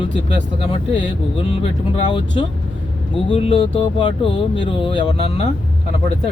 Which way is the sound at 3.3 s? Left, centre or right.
Left.